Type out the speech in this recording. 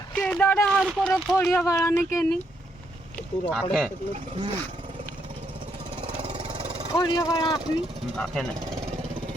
કે દાડે હારું કરે ફોડિયા વાળાને કે નહીં? આખે. ફોડિયા વાળા આંખની. આખે ને.